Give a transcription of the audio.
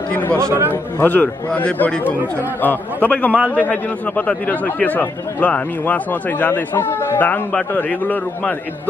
3 वर्षको। हजुर, अझै बढीको हुन्छन्। तपाईँको माल देखाइदिनुहोस् न, कतातिर छ के छ। ल हामी उहाँसँग चाहिँ जाँदैछौँ। दाङबाट रेगुलर रूपमा एकदम।